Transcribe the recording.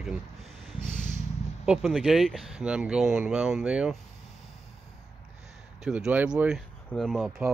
I can open the gate, and I'm going round there to the driveway, and then I'm gonna